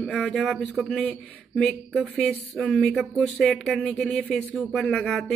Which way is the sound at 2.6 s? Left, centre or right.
Centre.